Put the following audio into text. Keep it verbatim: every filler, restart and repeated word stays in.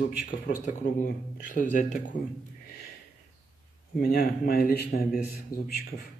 Зубчиков, просто круглую. Пришлось взять такую. У меня моя личная без зубчиков.